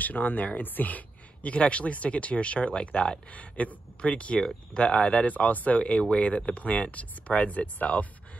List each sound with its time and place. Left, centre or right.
0.0 s speech: left